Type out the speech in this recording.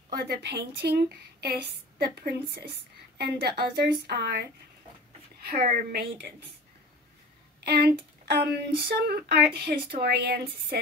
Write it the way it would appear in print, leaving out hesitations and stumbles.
Or the painting is the princess, and the others are her maidens. And some art historians.